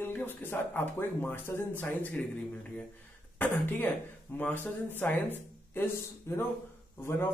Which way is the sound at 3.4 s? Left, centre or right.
Left.